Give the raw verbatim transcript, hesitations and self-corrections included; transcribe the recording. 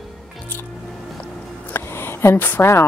And frown.